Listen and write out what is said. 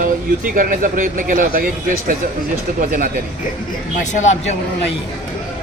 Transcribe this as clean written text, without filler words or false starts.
युती करण्याचा प्रयत्न केला होता की एक ज्येष्ठत्वाच्या नात्याने? मशाल आमच्याबरोबर नाही आहे.